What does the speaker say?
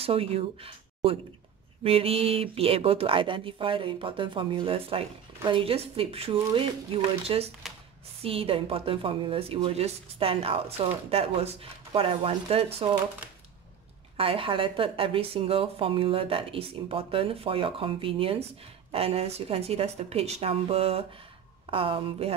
So you would really be able to identify the important formulas. Like when you just flip through it, you will just see the important formulas. It will just stand out. So that was what I wanted. So I highlighted every single formula that is important for your convenience. And as you can see, that's the page number. We have